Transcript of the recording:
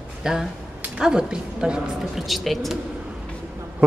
Да. А вот, пожалуйста, прочитайте.